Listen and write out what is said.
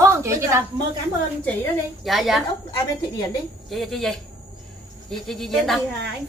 Không chị Tân? Mơ cảm ơn chị đó đi. Dạ dạ. Bên Úc, à, bên Thụy Điển đi. Chị gì? Chị gì anh Tân? Anh.